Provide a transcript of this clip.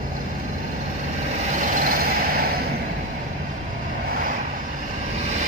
(no speech)